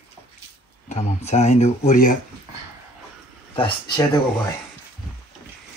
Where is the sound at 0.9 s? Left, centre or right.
Left.